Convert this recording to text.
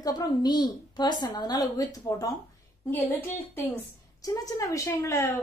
அதுக்கப்புறம் me person, அதனால with போட்டோம். இங்கே லிட்டில் திங்ஸ், சின்ன சின்ன விஷயங்களை.